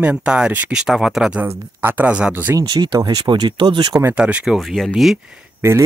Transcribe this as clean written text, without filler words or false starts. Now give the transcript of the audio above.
Comentários que estavam atrasados em dia, então respondi todos os comentários que eu vi ali, beleza?